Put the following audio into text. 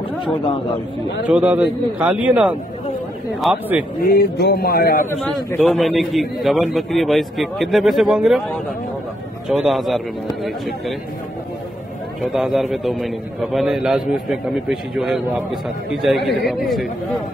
14,000 की। 14,000 खाली है ना आपसे? ये 2 माह है। 2 महीने की गबन बकरी है भाई। इसके कितने पैसे मांग रहे हो? 14,000 रुपये मांग रहे हैं। चेक करें, 14,000 रुपये 2 महीने की गबन है। लाजमी उसमें कमी पेशी जो है वो आपके साथ की जाएगी जब आप उसे।